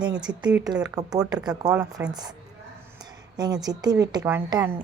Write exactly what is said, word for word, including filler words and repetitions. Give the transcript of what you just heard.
எங்கள் சித்தி வீட்டில் இருக்க போட்டிருக்க கோலம் ஃப்ரெண்ட்ஸ். எங்கள் சித்தி வீட்டுக்கு வந்துட்டு.